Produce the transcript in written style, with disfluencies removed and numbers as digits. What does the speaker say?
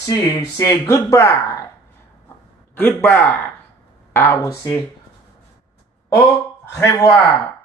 To say goodbye. Goodbye. I will say au revoir.